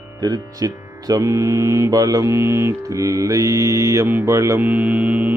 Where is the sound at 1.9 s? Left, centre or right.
Right.